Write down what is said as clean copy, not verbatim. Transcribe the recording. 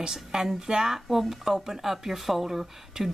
And that will open up your folder to